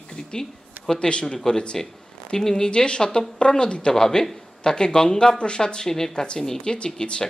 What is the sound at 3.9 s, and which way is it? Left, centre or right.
A man's voice, centre.